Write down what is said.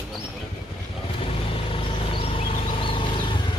(no speech)